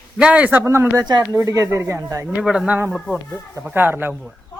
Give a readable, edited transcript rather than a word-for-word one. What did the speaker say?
Guys, അപ്പം നമ്മുടെ ചേട്ടന്റെ വീട്ടിലേക്ക് എത്തിയിരിക്കുകയാണ്. ഇനി ഇവിടെ നിന്നാണ് നമ്മൾ പോകുന്നത്. അപ്പൊ കാറിലാവും പോവാ.